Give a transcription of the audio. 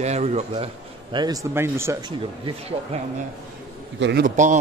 Area up there. There is the main reception. You've got a gift shop down there. You've got another bar.